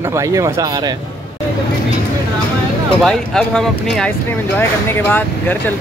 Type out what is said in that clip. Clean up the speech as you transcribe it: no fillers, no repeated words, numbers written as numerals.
भाई ये मज़ा आ रहा है। तो भाई अब हम अपनी ice cream enjoy करने के बाद घर चलते।